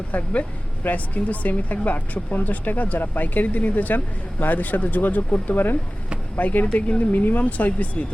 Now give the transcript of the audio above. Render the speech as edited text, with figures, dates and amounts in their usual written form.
থাকবে। প্রাইস কিন্তু সেমই থাকবে 850 টাকা। যারা পাইকারিতে নিতে চান ভাইদের সাথে যোগাযোগ করতে পারেন। পাইকারিতে কিন্তু মিনিমাম 6 পিস নিতে।